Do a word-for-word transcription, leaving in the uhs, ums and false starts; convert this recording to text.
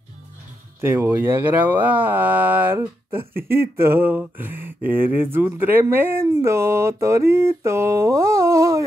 Te voy a grabar, Torito. Eres un tremendo torito. ¡Ay!